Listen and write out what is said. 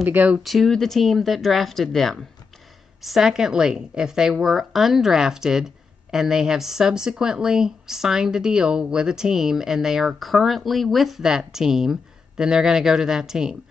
To go to the team that drafted them. Secondly, if they were undrafted and they have subsequently signed a deal with a team and they are currently with that team, then they're going to go to that team.